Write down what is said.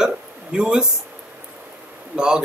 U is log.